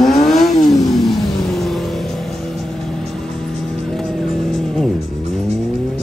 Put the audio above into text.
(no speech)